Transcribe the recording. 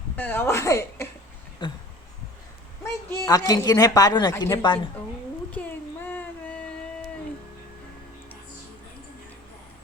เออเอาไว้ ไม่กิน อ่ะกินกินให้ป้าดูหน่อยกินให้ป้าหน่อย โอ้เก่งมากเลย